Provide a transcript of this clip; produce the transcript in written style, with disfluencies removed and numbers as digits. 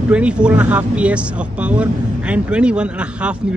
24.5 PS of power and 21.5